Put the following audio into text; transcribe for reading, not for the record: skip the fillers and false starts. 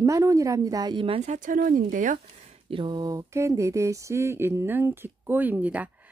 2만원이랍니다. 24,000원인데요. 이렇게 4대씩 있는 기꼬입니다.